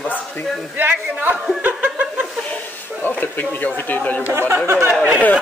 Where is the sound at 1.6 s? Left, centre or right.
Right.